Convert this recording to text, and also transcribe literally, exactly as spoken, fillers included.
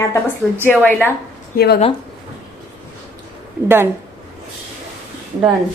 आता बसलो जेवायला. हे बघा, डन डन.